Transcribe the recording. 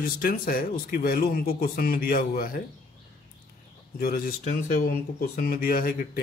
Resistance है उसकी value हमको क्वेश्चन में दिया हुआ है। जो रेजिस्टेंस है वो हमको क्वेश्चन में दिया है कि।